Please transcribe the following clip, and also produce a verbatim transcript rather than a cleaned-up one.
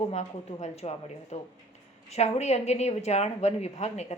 લોકોમાં કુતૂહલ જોવા મળ્યું હતું. શાહુડી અંગેની જાણ વન વિભાગને.